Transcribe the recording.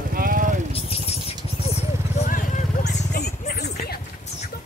ហើយ។